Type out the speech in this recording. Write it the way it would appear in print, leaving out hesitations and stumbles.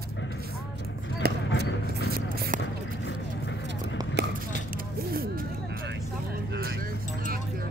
Kind of the light.